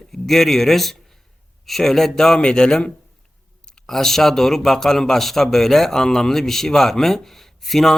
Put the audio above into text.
görüyoruz. Şöyle devam edelim. Aşağı doğru bakalım, başka böyle anlamlı bir şey var mı?